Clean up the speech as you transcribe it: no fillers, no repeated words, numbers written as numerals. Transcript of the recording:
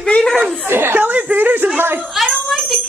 Peters! Kelly Peters is like... I don't like the